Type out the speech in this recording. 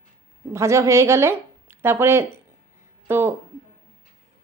ভাজা হয়ে গেলে তারপরে তো।